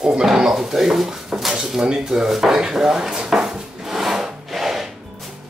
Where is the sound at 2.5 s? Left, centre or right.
Centre.